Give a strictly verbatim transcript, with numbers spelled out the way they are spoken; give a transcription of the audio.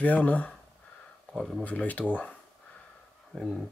Wäre, ne? Gerade wenn man vielleicht auch im